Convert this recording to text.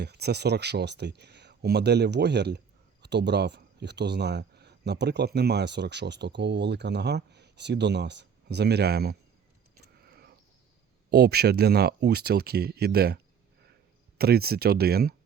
Це 46-й. У моделі Вогерль, хто брав і хто знає, наприклад, немає 46-го. Кого велика нога, всі до нас. Заміряємо. Обща длина устілки йде 31.